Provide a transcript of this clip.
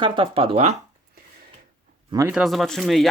Karta wpadła. No i teraz zobaczymy,